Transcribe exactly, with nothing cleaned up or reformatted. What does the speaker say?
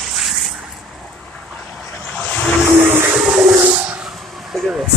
Look at this.